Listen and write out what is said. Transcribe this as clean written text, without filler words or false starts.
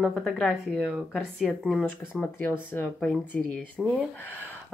На фотографии корсет немножко смотрелся поинтереснее.